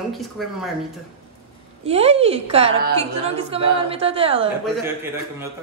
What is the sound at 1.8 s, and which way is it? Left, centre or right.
A woman's voice, centre.